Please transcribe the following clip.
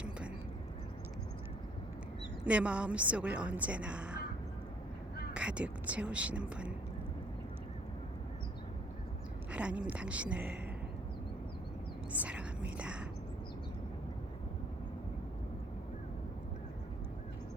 분, 내 마음속을 언제나 가득 채우시는 분, 하나님 당신을 사랑합니다.